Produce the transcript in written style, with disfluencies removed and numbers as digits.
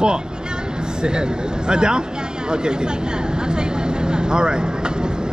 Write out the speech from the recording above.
Down? Yeah. Okay. Like that. I'll tell you when to put it back. All right.